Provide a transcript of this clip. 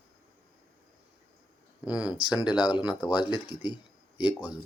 Sunday लागला ना, तर वाजलेत किती? 1 वाजून.